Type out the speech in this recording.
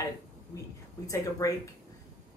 We take a break.